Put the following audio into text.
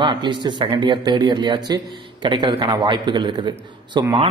At least second year third இயர்லையாச்சும் கிடைக்கிறதுக்கான வாய்ப்புகள் இருக்குது. ஸோ.